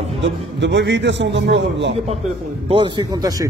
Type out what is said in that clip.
Do bëj video se unë do mbrohem vëlla. Fike pak telefonin. Po, e fikun tash.